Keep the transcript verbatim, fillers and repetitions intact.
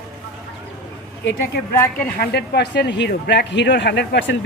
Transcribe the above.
এটাকে ব্র্যাকের hundred percent hero, BRAC হিরোর hundred percent.